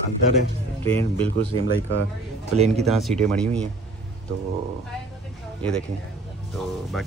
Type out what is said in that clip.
अंदर ट्रेन बिल्कुल same like plane की तरह सीटें बनी हुई हैं। तो ये देखें, तो बाकी।